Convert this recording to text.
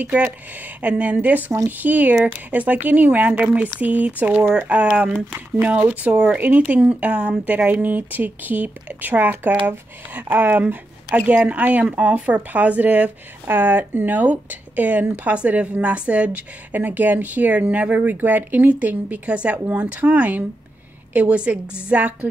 Secret. And then this one here is like any random receipts or notes or anything that I need to keep track of. Again, I am all for positive note and positive message. And again here, never regret anything, because at one time it was exactly